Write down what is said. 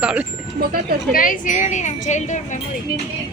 Guys, ಹೇಳಿ ನಮ್ಮ childhood memory.